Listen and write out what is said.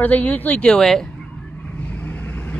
They usually do it.